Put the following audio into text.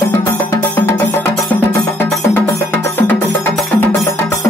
(no speech)